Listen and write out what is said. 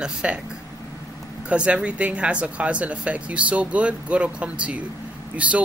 Effect. Because everything has a cause and effect. You sow good, good will come to you. You sow